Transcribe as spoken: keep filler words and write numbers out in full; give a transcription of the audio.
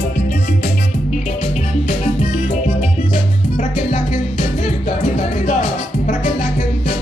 Para que la gente grita, grita, grita. Para que la gente.